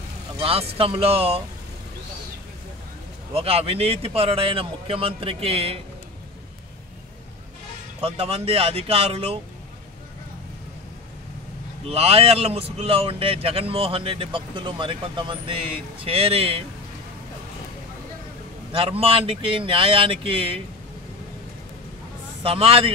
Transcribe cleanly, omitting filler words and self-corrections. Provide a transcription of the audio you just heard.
రాష్ట్రంలో ఒక అవినీతిపరుడైన ముఖ్యమంత్రికి కొంతమంది అధికారులు, లాయర్ల ముసుగులో ఉండే జగన్మోహన్ రెడ్డి భక్తులు మరికొంతమంది చేరి ధర్మానికి న్యాయానికి సమాధి.